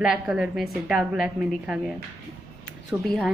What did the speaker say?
Black colour में से dark black में लिखा गया। So behind.